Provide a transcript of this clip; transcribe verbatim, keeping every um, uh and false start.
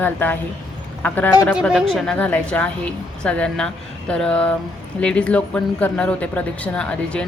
घालता आहे. अकरा अकरा प्रदक्षिणा घालायच्या आहे सगळ्यांना. तर लेडीज लोक पण करणार होते प्रदक्षिणा आधी. जेंट्स.